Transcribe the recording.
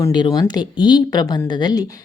ಕೊಂಡಿರುವಂತೆ ಈ ಪ್ರಬಂಧದಲ್ಲಿ.